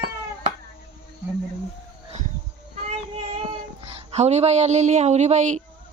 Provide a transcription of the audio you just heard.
हावरीबाई आलेली, हावरीबाई.